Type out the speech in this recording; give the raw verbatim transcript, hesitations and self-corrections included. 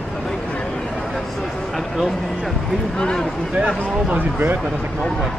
En, en dan die dingen voor de, de containers en al, dan is die buiten en dat is een knal.